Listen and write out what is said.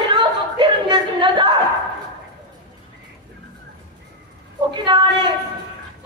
を取ってるんです、皆さん。沖縄に。